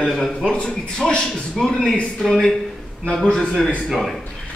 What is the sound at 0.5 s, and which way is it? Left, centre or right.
A man's voice, centre.